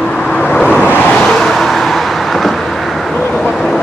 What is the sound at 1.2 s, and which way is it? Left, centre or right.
Vehicle, centre.